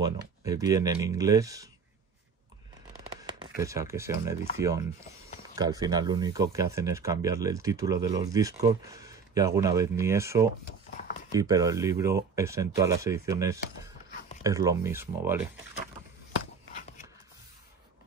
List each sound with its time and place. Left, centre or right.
0.0 s speech: centre
3.2 s speech: centre
16.7 s a sound: centre